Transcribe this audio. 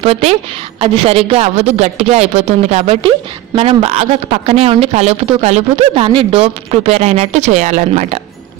పోతే అది సరిగ్గా అవ్వదు, గట్టిగా అయిపోతుంది. కాబట్టి మనం బాగా పక్కనే ఉండి కలుపుతూ కలుపుతూ దాన్ని do prepare అయినట్టు చేయాలన్నమాట.